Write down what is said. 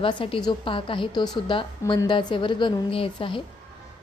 हलवासाठी जो पाक आहे तो सुद्धा मंद आचेवरच बनवून घ्यायचा आहे.